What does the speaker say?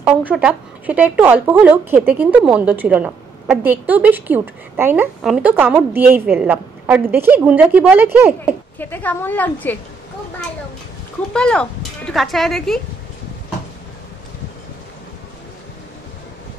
অংশটা সেটা একটু অল্প হলেও খেতে কিন্তু মন্দ ছিল না, আর দেখতেও বেশ কিউট, তাই না? আমি তো কামড় দিয়েই ফেললাম। আর দেখি গুঞ্জা কি বলে খেয়ে। খেতে কেমন লাগছে? খুব ভালো। খুব ভালো। একটু কাছে দেখি।